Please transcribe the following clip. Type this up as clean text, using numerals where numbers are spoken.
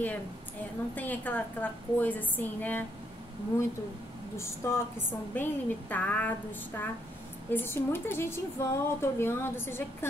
Não tem aquela coisa assim, né? Muito dos toques são bem limitados, tá? Existe muita gente em volta olhando, ou seja, é